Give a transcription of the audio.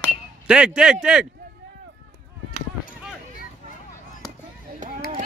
Dig, dig, dig!